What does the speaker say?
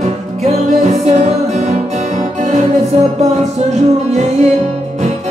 Caressez-moi, ne laissez pas ce jour vieillir.